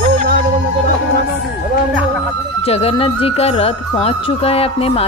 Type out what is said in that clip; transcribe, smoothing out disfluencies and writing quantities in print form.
जगन्नाथ जी का रथ पहुंच चुका है अपने।